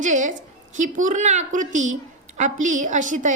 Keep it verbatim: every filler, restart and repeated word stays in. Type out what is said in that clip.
म्हणजेच ही पूर्ण आकृती आपली अशी तयार.